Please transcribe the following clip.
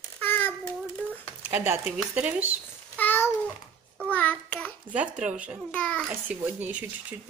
А буду. Когда ты выздоровеешь? А завтра. Завтра уже? Да. А сегодня еще чуть-чуть.